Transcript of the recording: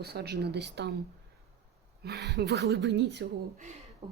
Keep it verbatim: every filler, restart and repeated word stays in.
Посаджена десь там, в глибині цього.